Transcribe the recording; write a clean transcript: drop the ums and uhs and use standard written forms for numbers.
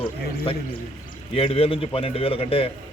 7,000 నుంచి 12,000 కంటే.